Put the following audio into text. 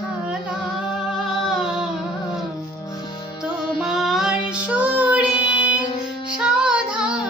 তোমার সুরে সাধা।